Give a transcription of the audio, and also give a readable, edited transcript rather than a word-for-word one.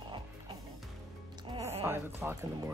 5 o'clock in the morning.